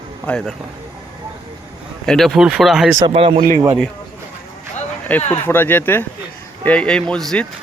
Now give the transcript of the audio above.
এই দেখুন, এটা ফুরফুরা হাইসাপাড়া মল্লিক বাড়ি। এই ফুরফুরা যেতে এই মসজিদ।